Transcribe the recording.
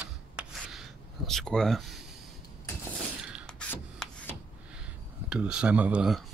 That square. Do the same over there.